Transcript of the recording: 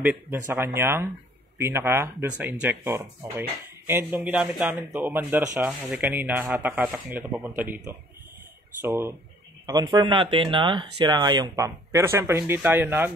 Dun sa kanyang pinaka, dun sa injector. Okay? And nung ginamit namin to, umandar siya kasi kanina hatak-hatak nila ito papunta dito. So, na-confirm natin na sira nga yung pump. Pero siyempre hindi tayo nag